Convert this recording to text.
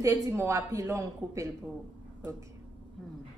Te di mo a pi long, koupe l pou ou. Ok.